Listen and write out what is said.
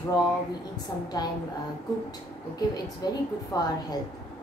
Raw, we eat sometime cooked. Okay, it's very good for our health.